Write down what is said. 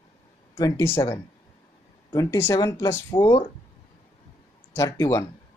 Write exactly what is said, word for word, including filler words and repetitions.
twenty seven twenty seven plus four thirty one.